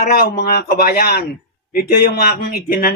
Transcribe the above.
Araw mga kabayan, ito yung aking itinanim.